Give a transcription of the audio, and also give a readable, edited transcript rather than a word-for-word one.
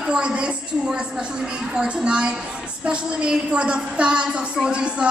For this tour, especially made for tonight, especially made for the fans of So Ji-sub.